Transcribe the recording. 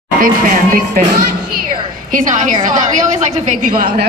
Big fan, big fan. Not here. He's not here. We always like to fake people out.